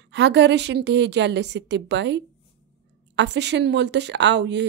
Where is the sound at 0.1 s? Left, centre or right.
Right.